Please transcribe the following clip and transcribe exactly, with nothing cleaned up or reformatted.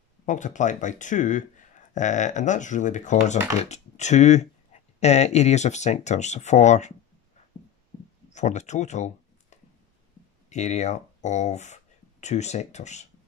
Multiply it by two, uh, and that's really because I've got two uh, areas of sectors for, for the total area of two sectors.